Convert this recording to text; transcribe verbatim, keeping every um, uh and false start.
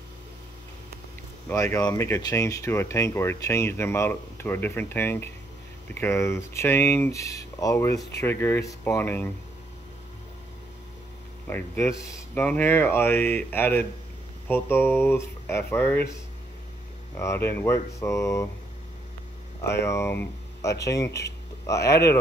Like uh, make a change to a tank or change them out to a different tank, because change always triggers spawning. Like this down here, I added pothos at first, uh, didn't work, so I um I changed, I added a